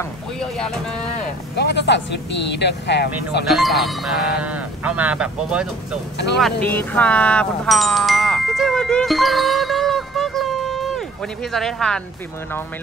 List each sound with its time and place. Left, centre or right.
0.4 s vehicle: centre
1.6 s speech: left
3.4 s speech: centre